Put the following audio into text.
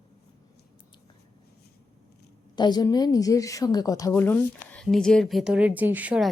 তাই জন্যে নিজের সঙ্গে কথা বলুন, নিজের ভেতরের যে ঈশ্বর।